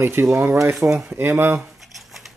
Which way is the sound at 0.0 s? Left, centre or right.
Right.